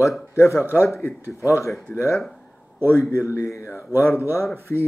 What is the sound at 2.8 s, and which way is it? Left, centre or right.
A man's voice, left.